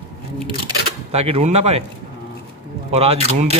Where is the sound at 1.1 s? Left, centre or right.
Right.